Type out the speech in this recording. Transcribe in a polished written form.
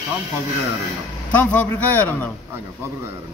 Tam fabrika ayarında. Tam fabrika ayarında mı? Aynen, fabrika ayarında.